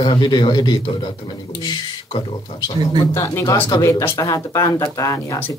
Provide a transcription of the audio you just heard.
Tähän video editoidaan, että me niinku kadotaan samalla. Mutta niin kuin Asko viittasi tähän, että päntätään ja sitten.